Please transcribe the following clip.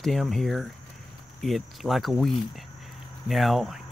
Stem here, it's like a weed. Now,